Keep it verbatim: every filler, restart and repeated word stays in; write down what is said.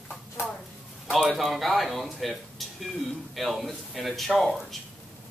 Charge. Polyatomic ions have two elements and a charge.